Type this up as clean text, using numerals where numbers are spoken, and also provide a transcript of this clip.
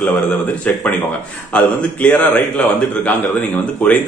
வரதை வந்து செக் பண்ணிக்கோங்க. அது வந்து கிளியரா ரைட்ல வந்துட்டு இருக்காங்கிறத நீங்க வந்து குறைந்த